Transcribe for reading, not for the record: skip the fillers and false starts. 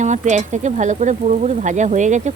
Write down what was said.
আমার পেঁয়াজটাকে ভালো করে পুরোপুরি ভাজা হয়ে গেছে।